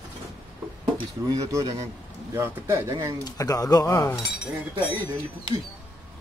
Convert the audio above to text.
Okay, skru ni satu, jangan ketat, jangan agak-agak ah. Jangan ketat lagi, dia putus.